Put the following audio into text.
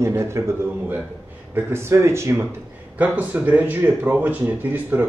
Ne treba da vam uvede. Dakle, sve već imate. Kako se određuje provođenje tiristora?